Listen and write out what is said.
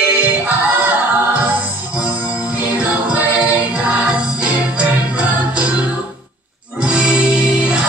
Us in a way that's different from who we